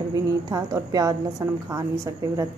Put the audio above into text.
भी नहीं था और प्याज लहसुन हम खा नहीं सकते व्रत।